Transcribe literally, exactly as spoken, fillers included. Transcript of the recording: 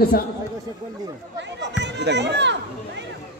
छ।